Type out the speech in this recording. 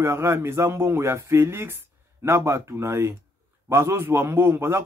Ya RAM eza mbongo ya Félix na bato na ye. Bazozwa mbongo, baza.